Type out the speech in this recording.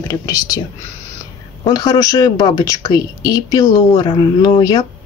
Приобрести. Он хороший бабочкой и пилором, но я